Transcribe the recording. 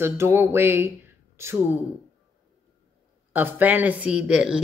A doorway to a fantasy that